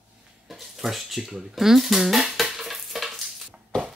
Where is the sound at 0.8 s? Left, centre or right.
Centre.